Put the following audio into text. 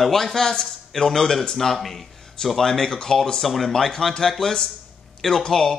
My wife asks, it'll know that it's not me. So if I make a call to someone in my contact list, it'll call.